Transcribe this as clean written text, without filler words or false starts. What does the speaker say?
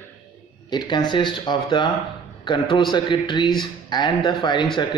It consists of the control circuitries and the firing circuitry.